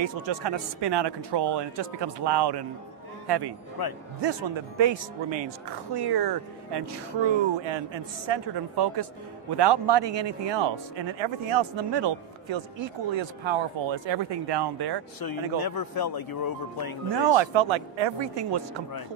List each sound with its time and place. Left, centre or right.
0.0 s a man's voice: right
3.8 s speech: left
4.2 s speech: right
15.1 s speech: left
17.2 s speech: right